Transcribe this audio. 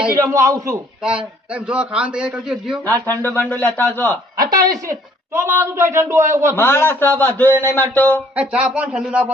હું આવું છું. તમે જો ખાવાનું તૈયાર કરજો જો. ના, ઠંડો બંડો લેતા આવજો. અત્યારે ચોમાસું તોય ઠંડુ હોય એવું. મારા સાહેબ જોઈએ નહીં મારતો. એ ચા પણ ઠંડુ ના.